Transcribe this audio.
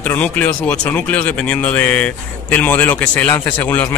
Núcleos u 8 núcleos, dependiendo del modelo que se lance según los